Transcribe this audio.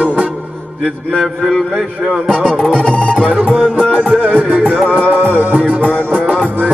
जिस महफिल में शमा हो परवाना जाएगा। दीवाना।